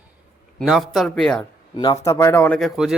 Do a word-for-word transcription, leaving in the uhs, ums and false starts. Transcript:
নাফতার pair, naphtha পায়রা অনেকে খোঁজে।